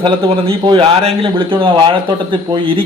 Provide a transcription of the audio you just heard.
സ്ഥലത്ത് പറഞ്ഞ് നീ പോയി ആരെങ്കിലും വിളിച്ചോണ്ട് ആ വാഴത്തോട്ടത്തിൽ പോയി.